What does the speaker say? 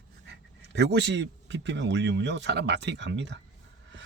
150 ppm 울리면요, 사람 마탱이 갑니다.